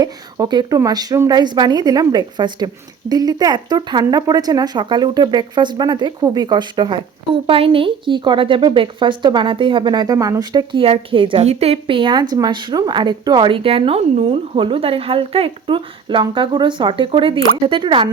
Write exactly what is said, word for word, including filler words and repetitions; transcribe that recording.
ওকে একটু mushroom rice বানিয়ে দিলাম ব্রেকফাস্টে। দিল্লিতে এত ঠান্ডা পড়েছে না, সকালে উঠে ব্রেকফাস্ট বানাতে খুবই কষ্ট হয়। উপায় নেই, কি করা যাবে, ব্রেকফাস্ট তো বানাতেই হবে, নয়তো মানুষটা কি আর খেয়ে যাবে। ঘিতে পেঁয়াজ, মাশরুম আর একটু অরিগ্যানো, নুন, হলুদ আর হালকা একটু লঙ্কা গুঁড়ো সটে করে দিয়ে সাথে একটু রান্না।